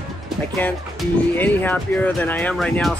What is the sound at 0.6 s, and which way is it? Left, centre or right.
Speech, centre.